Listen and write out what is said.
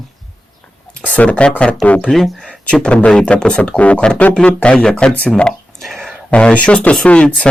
сорта картоплі, чи продаєте посадкову картоплю та яка ціна. Що стосується